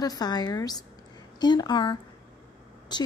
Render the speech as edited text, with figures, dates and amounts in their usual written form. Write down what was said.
Modifiers in our